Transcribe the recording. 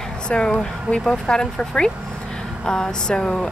So we both got in for free. So